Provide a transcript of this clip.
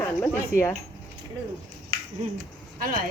มันสิเสีย ลืม อร่อย